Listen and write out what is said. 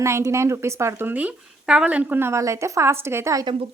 99 rupees పడుతుంది. కావాలనుకున్న వాళ్ళైతే ఫాస్ట్గా అయితే ఐటమ్ బుక్.